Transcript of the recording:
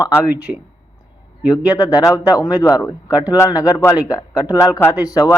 આવ્યું છે. યોગ્યતા ધરાવતા ઉમેદવારોએ કઠલાલ નગરપાલિકા, કઠલાલ ખાતે સવારે.